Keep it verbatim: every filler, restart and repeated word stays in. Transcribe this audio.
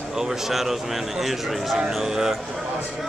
Overshadows, man, the injuries, you know. Uh,